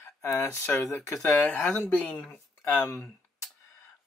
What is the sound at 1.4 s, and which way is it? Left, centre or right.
Speech, centre.